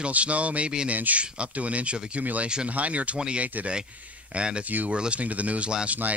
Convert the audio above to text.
Snow, maybe an inch, up to an inch of accumulation. High near 28 today. And if you were listening to the news last night,